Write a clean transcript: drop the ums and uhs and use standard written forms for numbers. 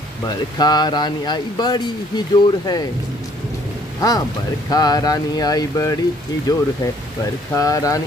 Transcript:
बरखा रानी आई बड़ी ही जोर है, हाँ बरखा रानी आई बड़ी ही जोर है, बरखा रानी।